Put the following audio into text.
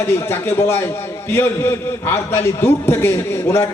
যাকে বলা হয় পিয়ন, আর তাহলে দূর থেকে ওনার।